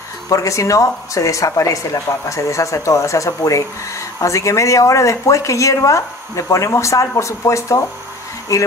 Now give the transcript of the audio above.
Porque si no, se desaparece la papa, se deshace toda, se hace puré. Así que media hora después que hierva, le ponemos sal, por supuesto, y le